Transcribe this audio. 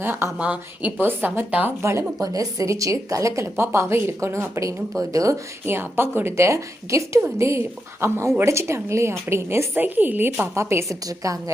ஆமாம், இப்போ சமத்தா வளமை போல சிரிச்சு கலக்கலப்பா பாவை இருக்கணும் அப்படின்னு போது என் அப்பா கொடுத்த கிஃப்ட் வந்து அம்மா உடைச்சிட்டாங்களே அப்படின்னு சைகையிலே பாப்பா பேசிட்டு இருக்காங்க.